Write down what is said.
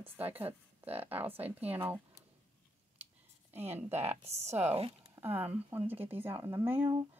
Die cut the outside panel and that. So, wanted to get these out in the mail.